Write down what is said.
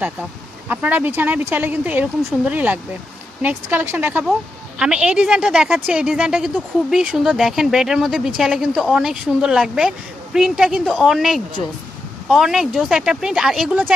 টাকা। আপনারা বিছানায় বিছালে কিন্তু এরকম সুন্দরই লাগবে। নেক্সট কালেকশন দেখাবো। আমি এই ডিজাইনটা দেখাচ্ছি, এই ডিজাইনটা কিন্তু খুবই সুন্দর। দেখেন বেডের মধ্যে বিছালে কিন্তু অনেক সুন্দর লাগবে। প্রিন্টটা কিন্তু অনেক জোস, অনেক জোস একটা প্রিন্ট। আর এগুলো।